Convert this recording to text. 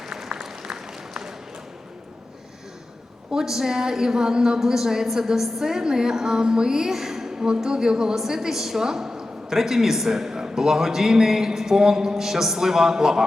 Отже, Іван наближається до сцени, а ми готові оголосити, що Третє місце. Благодійний фонд «Щаслива лапа».